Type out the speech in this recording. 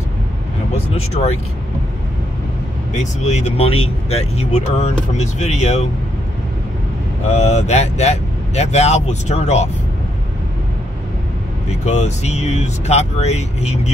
And it wasn't a strike. Basically, the money that he would earn from his video, that valve was turned off because he used copyright. He